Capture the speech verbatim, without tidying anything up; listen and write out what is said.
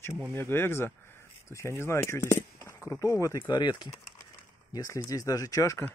Чем Омега Экзо. То есть я не знаю, что здесь крутого в этой каретке. Если здесь даже чашка.